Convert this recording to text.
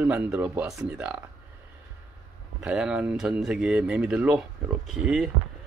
만들어 보았습니다. 다양한 전세계의 매미들로 이렇게.